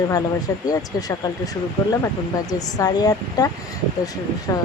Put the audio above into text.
ভালোবাসা দিয়ে আজকে সকালটা শুরু করলাম। এখন বাজে 8:30। তো।